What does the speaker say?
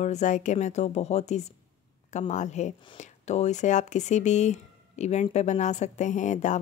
और जायके में तो बहुत ही कमाल है। तो इसे आप किसी भी इवेंट पे बना सकते हैं।